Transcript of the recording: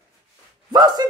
Was?